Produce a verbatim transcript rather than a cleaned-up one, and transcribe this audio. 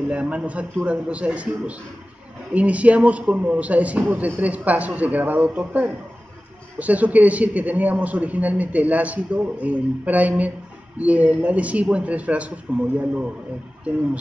La manufactura de los adhesivos. Iniciamos con los adhesivos de tres pasos de grabado total. O sea, eso quiere decir que teníamos originalmente el ácido, el primer y el adhesivo en tres frascos, como ya lo eh, tenemos.